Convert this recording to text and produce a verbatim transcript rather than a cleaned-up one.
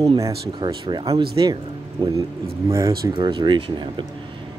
Mass incarceration. I was there when mass incarceration happened.